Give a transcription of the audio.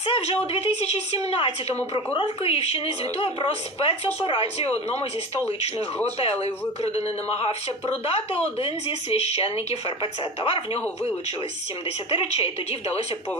Це вже у 2017-му прокурор Київщини звітує про спецоперацію одному зі столичних готелей. Викрадене намагався продати один зі священників РПЦ. Товар в нього вилучили з 70 речей. Тоді вдалося повернути.